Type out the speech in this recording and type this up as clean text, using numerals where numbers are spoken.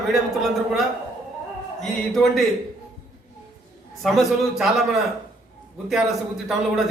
Media మిత్రులందరూ కూడా ఇటువంటి సమస్యలు చాలా మన గుత్తి ఆర్ఎస్ గుత్తి టౌన్లో కూడా.